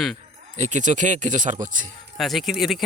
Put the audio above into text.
এই কেঁচো খেয়ে কেঁচো সার করছে। আচ্ছা, এদিকে।